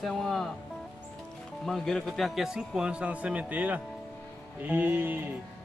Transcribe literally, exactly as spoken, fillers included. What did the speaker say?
É uma mangueira que eu tenho aqui há cinco anos, tá na sementeira. E